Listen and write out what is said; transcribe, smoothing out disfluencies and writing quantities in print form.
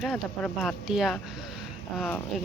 তারপরে ভাত দিয়া।